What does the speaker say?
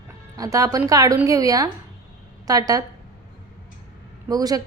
आता आपण काढून घेऊया ताटात. बघू शकता.